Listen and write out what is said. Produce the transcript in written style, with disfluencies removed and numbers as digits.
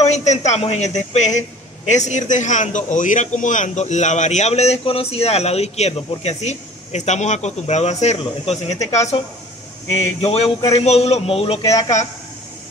Intentamos en el despeje es ir dejando o ir acomodando la variable desconocida al lado izquierdo, porque así estamos acostumbrados a hacerlo. Entonces, en este caso, yo voy a buscar el módulo, módulo queda acá.